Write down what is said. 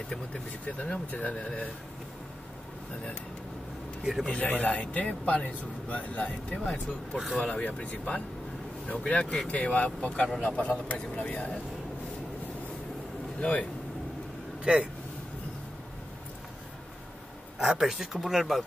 Gente monta en bicicleta, no, muchachos, dale, dale, dale. Dale, dale. Y la gente va por toda la vía principal. No crea que va por carro pasando por encima de la vía, ¿eh? ¿Lo ve? Sí. Ah, pero este es como un